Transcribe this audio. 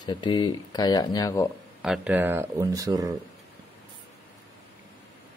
Jadi kayaknya kok ada unsur.